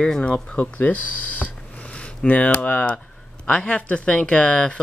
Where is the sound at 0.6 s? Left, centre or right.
Left; by 4.7 s centre.